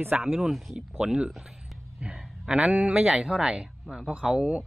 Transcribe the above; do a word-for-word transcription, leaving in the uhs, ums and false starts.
ที่สามที่นู่นผล อันนั้นไม่ใหญ่เท่าไหร่ เพราะเขา